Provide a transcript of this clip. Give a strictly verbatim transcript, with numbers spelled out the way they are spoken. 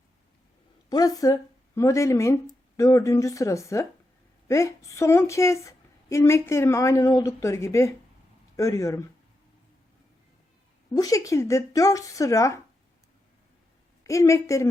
Burası modelimin dördüncü sırası ve son kez ilmeklerimi aynen oldukları gibi örüyorum. Bu şekilde dört sıra ilmeklerimi